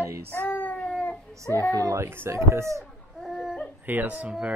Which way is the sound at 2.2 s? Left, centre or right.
Right.